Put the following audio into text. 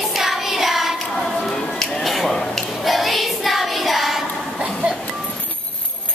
Navidad. 2 and 1. Feliz Navidad.